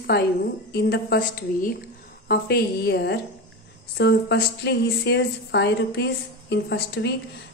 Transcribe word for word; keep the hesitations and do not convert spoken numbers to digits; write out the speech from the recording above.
Five in the first week of a year. So firstly he saves five rupees in first week.